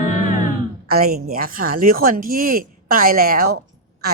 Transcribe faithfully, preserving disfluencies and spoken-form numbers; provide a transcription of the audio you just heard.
อะไรอย่างเงี้ยค่ะ หรือคนที่ตายแล้ว